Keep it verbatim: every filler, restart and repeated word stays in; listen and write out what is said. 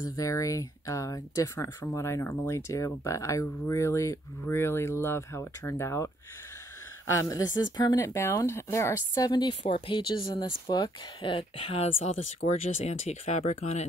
Very uh, different from what I normally do, but I really, really love how it turned out. Um, this is permanent bound. There are seventy-four pages in this book. It has all this gorgeous antique fabric on it.